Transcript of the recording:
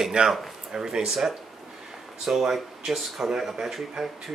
Now everything's set. So I just connect a battery pack to